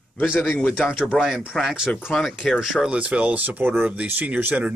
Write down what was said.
Visiting with Dr. Brian Prax of Chronic Care Charlottesville, supporter of the Senior Center